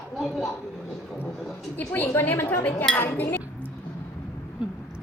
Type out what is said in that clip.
อีผู้หญิงตัวนี้มันชอบไปจางจริงนี่